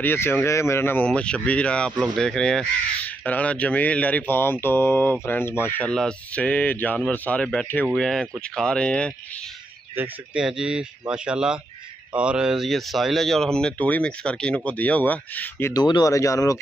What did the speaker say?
खैरियत से होंगे। मेरा नाम मोहम्मद शब्बीर है, आप लोग देख रहे हैं राणा जमील डेयरी फार्म। तो फ्रेंड्स माशाल्लाह से जानवर सारे बैठे हुए हैं, कुछ खा रहे हैं, देख सकते हैं जी माशाल्लाह। और ये साइलेज और हमने तूड़ी मिक्स करके इनको दिया हुआ। ये दूध वाले जानवरों।